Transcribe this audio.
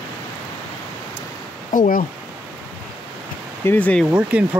Oh well, it is a work in progress.